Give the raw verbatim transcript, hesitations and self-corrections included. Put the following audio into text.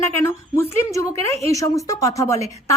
না কেন, মুসলিম যুবকেরাই এই সমস্ত কথা বলে।